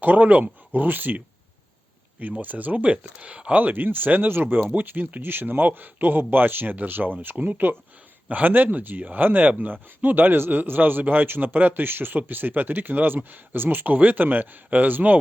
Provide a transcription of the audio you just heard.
Королем Русі. Він мав це зробити. Але він це не зробив. Мабуть, він тоді ще не мав того бачення державницького. Ну то ганебна дія, ганебна. Ну, далі, зразу забігаючи наперед, 1655 рік, він разом з московитами знову.